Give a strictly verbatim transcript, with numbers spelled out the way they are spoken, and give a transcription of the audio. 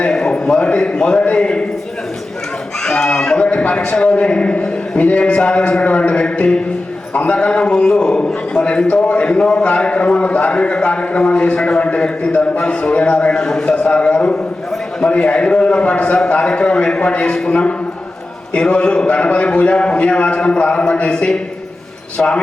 మొదటి మొదటి ఆ, మొదటి పరీక్షలోనే విజయం సాధించినటువంటి వ్యక్తి. అంతకన్నా ముందు మరి ఎంతో ఎన్నో కార్యక్రమాలు, ధార్మిక కార్యక్రమాలు చేసినటువంటి వ్యక్తి ధన్పాల్ సూర్యనారాయణ గుప్తా సార్ గారు. మరి ఐదు రోజుల పాటు సార్ కార్యక్రమం ఏర్పాటు చేసుకున్నాం. ఈరోజు గణపతి పూజ, పుణ్యవాచనం ప్రారంభం చేసి స్వామి.